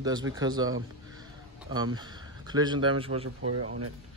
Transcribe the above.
That's because collision damage was reported on it.